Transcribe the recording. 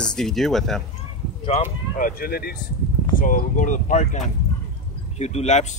Do you do with him? Jump, agilities. So we go to the park and he'll do laps.